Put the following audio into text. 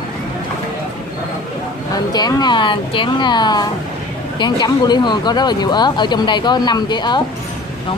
Chén chấm của Lý Hương có rất là nhiều ớt, ở trong đây có 5 trái ớt. Còn